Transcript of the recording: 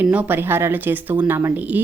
ఎన్నో పరిహారాలు చేస్తూ ఉన్నామండి. ఈ